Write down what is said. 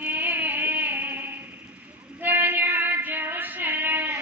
गया जो शरण।